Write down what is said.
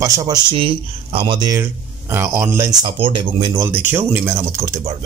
পাশাপাশি আমাদের online support এবং ম্যানুয়াল দেখেও উনি মেরামত করতে পারবেন।